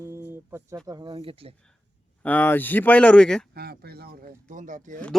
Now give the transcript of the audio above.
75,000 घेतले. ही पहिला रू आहे का? हा, पहिला आहे, दोन दाती आहे.